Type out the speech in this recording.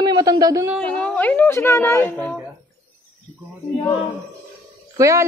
May matanda doon, oh. Ayun, oh, si nanay. Kuya,